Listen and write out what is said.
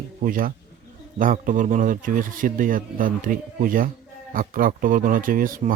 पूजा, 10 October 2024 सिद्ध यादांत्री पूजा, 11 October 2024.